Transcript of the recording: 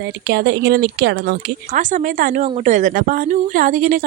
ഇരിക്കാതെ ഇങ്ങനെ നിൽക്കുകയാണ് നോക്കി. ആ സമയത്ത് അനു അങ്ങോട്ട് വരുന്നുണ്ട്. അപ്പോൾ അനു രാധികനെ.